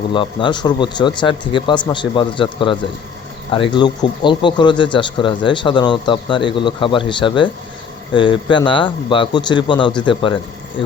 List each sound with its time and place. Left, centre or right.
0.1 s speech: centre